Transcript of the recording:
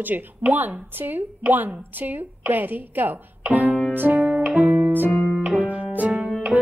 住 one two one two ready go one two one two one two。